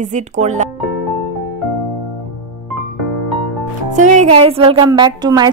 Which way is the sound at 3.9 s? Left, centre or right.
Right.